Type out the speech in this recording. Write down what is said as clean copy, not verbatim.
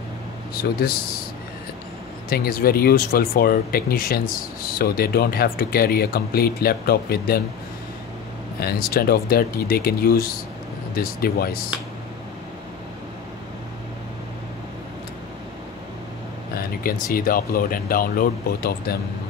So this thing is very useful for technicians, so they don't have to carry a complete laptop with them, and instead of that they can use this device. And you can see the upload and download, both of them.